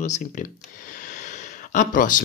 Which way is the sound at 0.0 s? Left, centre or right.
Left.